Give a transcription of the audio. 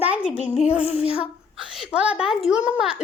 Ben de bilmiyorum ya. Valla ben diyorum ama.